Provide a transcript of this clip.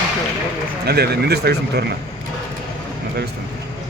ಅದೇ ಅದೇ ನಿಂದಿರ್ಸಿ ತೆಗಿಸ್ತೀನಿ ತೋರ್ನ, ನಾನು ತೆಗಿಸ್ತೇನೆ.